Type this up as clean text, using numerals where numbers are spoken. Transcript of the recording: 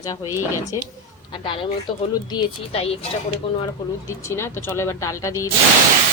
হয়েই গেছে। আর ডালের মধ্যে হলুদ দিয়েছি, তাই এক্সট্রা করে কোনো আর হলুদ দিচ্ছি না। তো চলো এবার ডালটা দিয়ে দিই।